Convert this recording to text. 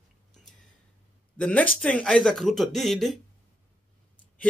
The next thing Isaac Ruto did, he